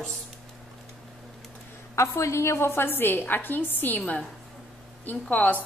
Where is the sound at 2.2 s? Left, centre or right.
Left.